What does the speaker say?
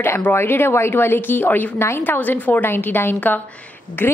Embroidered है white वाले की और ये 9499 का। ग्रे।